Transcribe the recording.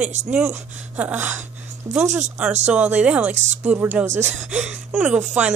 New villagers are so ugly. They have like Squidward noses. I'm gonna go find.